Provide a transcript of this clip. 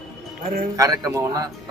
ಕಾರ್ಯಕ್ರಮವನ್ನು.